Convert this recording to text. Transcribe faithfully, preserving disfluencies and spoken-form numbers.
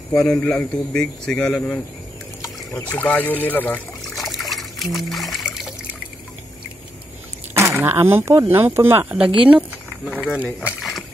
Kuano nila ang tubig, singalan ng murag subayo nila ba? Hmm. Ah, naaman pod, naaman pod ma daginot. Naa gani.